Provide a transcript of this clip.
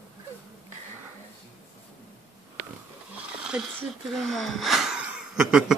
Hadi.